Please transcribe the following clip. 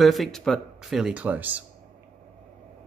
Perfect, but fairly close.